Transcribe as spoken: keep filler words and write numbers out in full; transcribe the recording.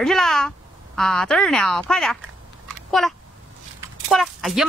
去了？啊，这儿呢，快点，过来，过来！哎呀。